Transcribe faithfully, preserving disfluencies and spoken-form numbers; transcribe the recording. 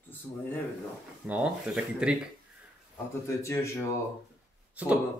To som ani nevedel. No, to je taký trik. A toto je tiež o, Sú to